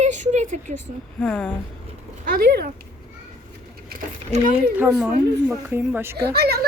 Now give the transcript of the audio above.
Şuraya takıyorsun. Ha. Alıyorum. İyi, tamam. Bakayım başka.